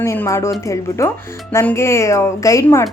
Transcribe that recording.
ನೀನು ಮಾಡು ಅಂತ ಹೇಳ್ಬಿಟ್ಟು ನನಗೆ ಗೈಡ್ ಮಾಡ್ತಾ.